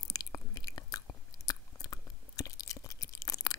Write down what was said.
(no speech)